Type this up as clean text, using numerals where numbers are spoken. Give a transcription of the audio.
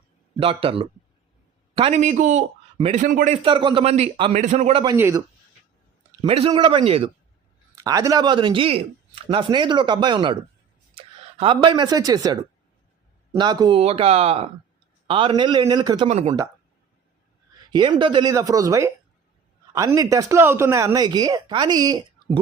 డాక్టర్లు. కానీ మీకు మెడిసిన్ కూడా ఇస్తారు కొంతమంది, ఆ మెడిసిన్ కూడా పనిచేయదు, మెడిసిన్ కూడా పనిచేయదు. ఆదిలాబాద్ నుంచి నా స్నేహితుడు ఒక అబ్బాయి ఉన్నాడు. ఆ అబ్బాయి మెసేజ్ చేశాడు నాకు ఒక 6 నెలలు 7 నెలల క్రితం అనుకుంటా. ఏమిటో తెలియదు అఫ్రోజ్ భాయ్, అన్ని టెస్టులు అవుతున్నాయి అన్నయ్యకి, కానీ.